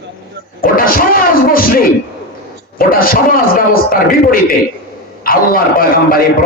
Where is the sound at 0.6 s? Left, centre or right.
Left.